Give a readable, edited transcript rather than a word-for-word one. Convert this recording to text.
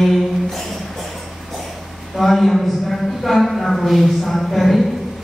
तो आइए हम इस प्रैक्टिकल को एक साथ करें।